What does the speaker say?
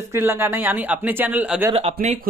Screen लगाना है, यानी अपने चैनल अगर अपने ही खुद।